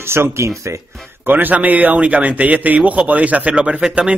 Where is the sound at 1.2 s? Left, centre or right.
Right.